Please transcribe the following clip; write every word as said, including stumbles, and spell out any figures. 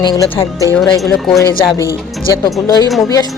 এগুলো থাকবে, ওরা এগুলো করে যাবেই, যতগুলোই মুভি আসুক।